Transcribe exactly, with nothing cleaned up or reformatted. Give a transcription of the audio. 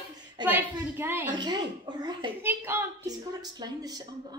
Play through the game. Okay, all right. You can't. Just got to explain this. I'm,